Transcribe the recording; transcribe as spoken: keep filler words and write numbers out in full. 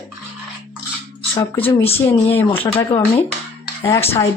সব কিছু মিশিয়ে নিয়ে এই মশলাটাকেও আমি এক সাইড।